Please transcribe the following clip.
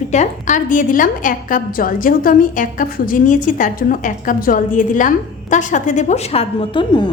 আর দিয়ে দিলাম 1 কাপ জল। যেহেতু আমি 1 কাপ সুজি নিয়েছি তার জন্য 1 কাপ জল দিয়ে দিলাম। তার সাথে দেব স্বাদ মতো নুন।